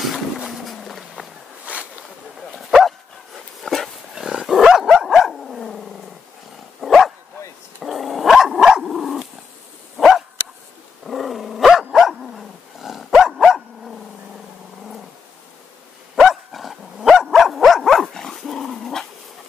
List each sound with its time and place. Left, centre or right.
0.0 s vehicle: centre
1.6 s boat: right
2.5 s dog: centre
4.1 s dog: centre
16.2 s dog: centre